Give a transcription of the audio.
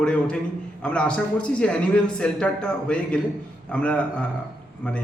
গড়ে ওঠেনি। আমরা আশা করছি যে অ্যানিমেল শেল্টারটা হয়ে গেলে আমরা মানে।